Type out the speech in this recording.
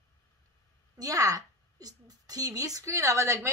Yeah, TV screen. I was like,